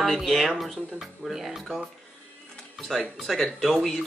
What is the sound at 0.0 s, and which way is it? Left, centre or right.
Speech, centre.